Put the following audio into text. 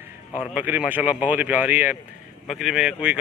और बकरी माशाल्लाह बहुत ही प्यारी है, बकरी में कोई।